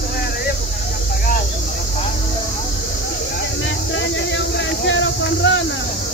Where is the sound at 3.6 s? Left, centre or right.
Left.